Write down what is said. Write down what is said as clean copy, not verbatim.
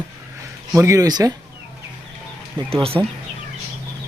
মুরগি রয়েছে, দেখতে পাচ্ছেন।